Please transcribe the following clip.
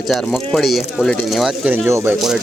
ચાર મગફળી છે. ક્વોલિટીની વાત કરીને જુઓ ભાઈ, ક્વોલિટી.